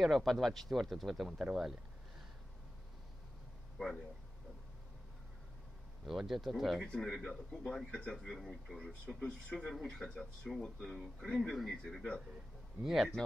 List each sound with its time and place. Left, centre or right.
0.0 s speech: centre
3.7 s speech: centre
6.0 s speech: centre
6.8 s speech: centre
8.2 s speech: centre
9.1 s speech: left
9.8 s speech: centre
11.1 s speech: centre
12.8 s speech: centre